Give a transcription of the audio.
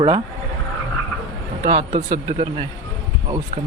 थोडा. आता आता सध्या तर नाही, पाऊस कमी.